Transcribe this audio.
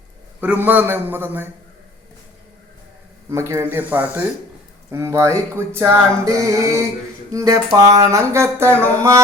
ഒരു ഉമ്മ തന്നെ, ഉമ്മ തന്നെ. ഉമ്മയ്ക്ക് വേണ്ടിയ പാട്ട്. ഉമ്പായി കുച്ചാണ്ടി പാണം കത്തണുമ്മ.